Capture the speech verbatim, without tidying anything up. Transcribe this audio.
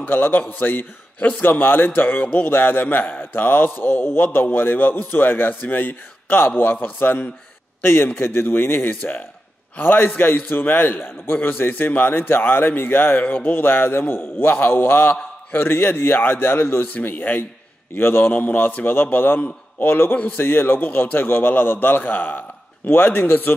Laga xusay xuska maalinta xuquuqda aadamaha, taas oo uu waddan waliba u soo agaasimay qaab waafaqsan qiyamka dadweynihiisa. Halayska ay Somaliland ku xusaysay maalinta caalamiga ah ee xuquuqda aadamuhu waxa uu ahaa xorriyad iyo cadaalad loo siman yahay, iyadoona munaasabado badan oo lagu xusayay lagu qabtay gobolada dalka. Muwaadinka.